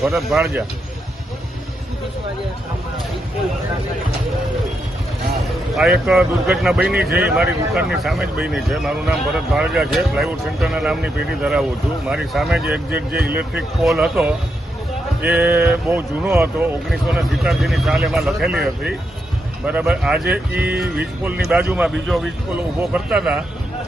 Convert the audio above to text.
ભરત ભાણજા. આ એક દુર્ઘટના બની છે, એ મારી દુકાનની સામે જ બની છે. મારું નામ ભરત ભાણજા છે. પ્લાયવુડ સેન્ટરના નામની પેઢી ધરાવું છું. મારી સામે જ એક્ઝેક્ટ જે ઇલેક્ટ્રિક પોલ હતો એ બહુ જૂનો હતો, 1987ની સાલ એમાં લખેલી હતી, બરાબર. આજે એ વીજ પોલની બાજુમાં બીજો વીજ પોલ ઊભો કરતા હતા.